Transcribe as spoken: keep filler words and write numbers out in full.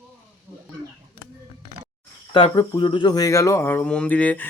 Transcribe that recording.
তারপরে পুজো টুজো হয়ে গেল, আর মন্দিরে।